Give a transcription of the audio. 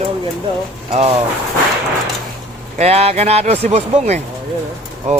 Ang ganda oh. Oo. Kaya ganado si Boss Bong eh. Oh, yun oh. Oh.